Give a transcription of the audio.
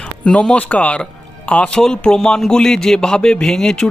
নমস্কার। আসল প্রমাণগুলি যেভাবে ভেঙে।